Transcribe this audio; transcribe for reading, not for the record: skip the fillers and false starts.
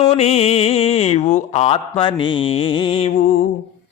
నీవు ఆత్మ నీవు.